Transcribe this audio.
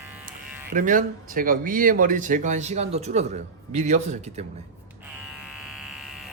그러면 제가 위에 머리 제거한 시간도 줄어들어요. 미리 없어졌기 때문에.